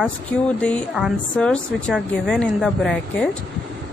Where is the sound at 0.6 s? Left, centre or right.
Centre.